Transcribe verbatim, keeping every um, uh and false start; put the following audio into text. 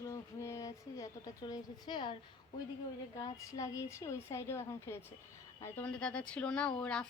হয়ে গেছে যে এতটা চলে এসেছে। আর ওইদিকে ওই যে গাছ লাগিয়েছি ওই সাইডেও এখন ফেলেছে। আর তোমাদের দাদা ছিল না, ও।